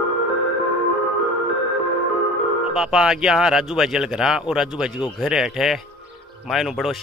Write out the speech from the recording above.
अब आपां आ गया हाँ राजू भाई जी घरां, और राजू भाई जी को घर है अठे मायनो बड़ो।